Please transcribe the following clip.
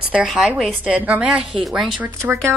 They're high-waisted. Normally I hate wearing shorts to work out.